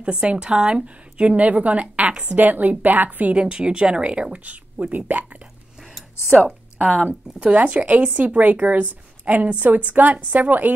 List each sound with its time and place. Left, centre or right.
0.0 s a woman's voice: right
3.3 s speech: right
4.9 s a woman's voice: right
6.4 s a woman's voice: right
10.1 s a woman's voice: right